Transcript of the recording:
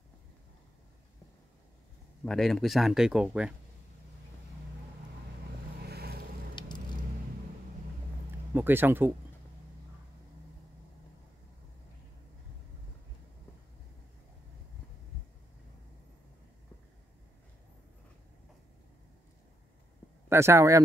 Và đây là một cái dàn cây cổ của em. Một cây song thụ. Tại sao em